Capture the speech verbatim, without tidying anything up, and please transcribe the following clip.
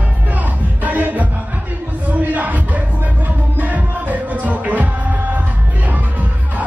Naye nga kakati nkusuubira wekubeko mu mmeeme obeeko ky'okola.